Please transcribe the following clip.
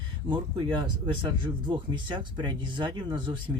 Моркву я висаджую в двох місцях, спереді і ззаді, вона зовсім.